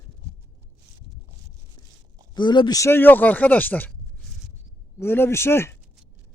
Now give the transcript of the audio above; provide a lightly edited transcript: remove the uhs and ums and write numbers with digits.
Böyle bir şey yok arkadaşlar. Böyle bir şey.